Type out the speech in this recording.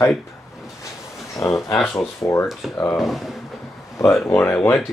Type axles for it, but when I went to